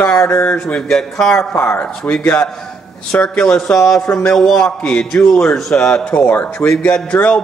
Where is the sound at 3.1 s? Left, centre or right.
Centre.